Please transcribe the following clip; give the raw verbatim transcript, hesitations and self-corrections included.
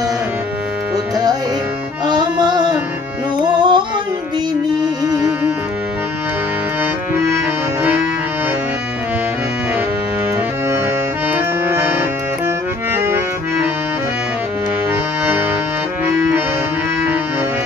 কোথায় আমার নন্দিনী।